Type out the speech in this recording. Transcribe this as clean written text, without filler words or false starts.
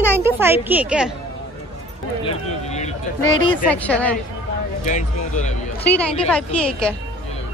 95 की एक है, लेडीज सेक्शन है। 395 की एक है।